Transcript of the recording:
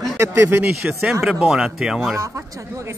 E ti finisce sempre buona a te, amore. Alla faccia tua che.